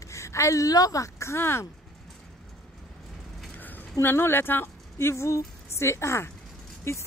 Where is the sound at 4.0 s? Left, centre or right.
Left.